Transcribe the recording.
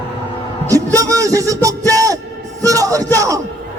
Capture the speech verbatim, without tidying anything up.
김정은 세습 독재 쓸어버리자!